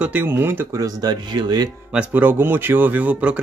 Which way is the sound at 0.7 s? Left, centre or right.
Right.